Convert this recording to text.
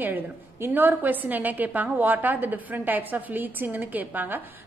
எழுதணும். இன்னொரு கொஸ்டின் என்ன கேட்பாங்க? What are the different types of லீச்சிங்னு கேட்பாங்க.